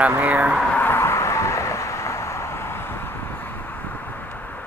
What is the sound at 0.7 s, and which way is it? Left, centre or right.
Vehicle, left.